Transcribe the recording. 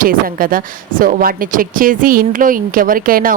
చేశాం కదా, సో వాటిని చెక్ చేసి ఇంట్లో ఇంకెవరికైనా.